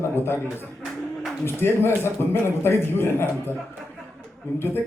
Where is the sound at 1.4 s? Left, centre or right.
Left.